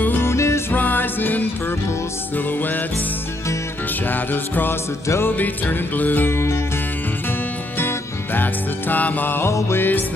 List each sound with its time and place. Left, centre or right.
0.0 s music: left
0.3 s music: left
0.7 s music: left
4.1 s music: left
7.8 s music: left
9.5 s music: left